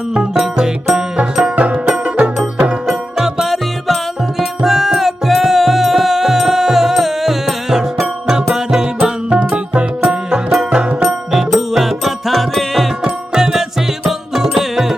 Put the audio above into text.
বান্দিতে কেশ, না পারি বান্দিতে কেশ, না পারি বান্দিতে কেশ। নিধুয়া পাথারে নেমেছি বন্ধুরে।